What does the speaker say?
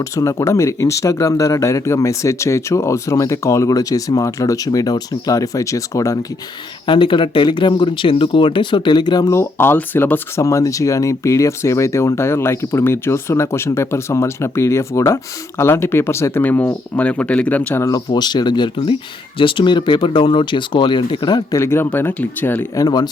ఉన్నా కూడా మీరు ఇన్స్టాగ్రామ్ ద్వారా డైరెక్ట్గా మెసేజ్ చేయొచ్చు. అవసరమైతే కాల్ కూడా చేసి మాట్లాడొచ్చు మీ డౌట్స్ని క్లారిఫై చేసుకోవడానికి. అండ్ ఇక్కడ టెలిగ్రామ్ గురించి ఎందుకు అంటే, సో టెలిగ్రామ్లో ఆల్ సిలబస్కి సంబంధించి కానీ పీడిఎఫ్స్ ఏవైతే ఉంటాయో, లైక్ ఇప్పుడు మీరు చూస్తున్న క్వశ్చన్ పేపర్కి సంబంధించిన పీడిఎఫ్ కూడా, అలాంటి పేపర్స్ అయితే మేము మన యొక్క టెలిగ్రామ్ ఛానల్లో పోస్ట్ చేయడం జరుగుతుంది. జస్ట్ మీరు పేపర్ డౌన్లోడ్ చేసుకోవాలి అంటే ఇక్కడ టెలిగ్రామ్ పైన క్లిక్ చేయాలి. And once